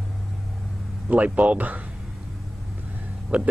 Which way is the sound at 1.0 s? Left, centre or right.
Right.